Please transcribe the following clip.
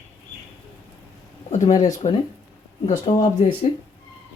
కొత్తిమీర వేసుకొని ఇంకా స్టవ్ ఆఫ్ చేసి.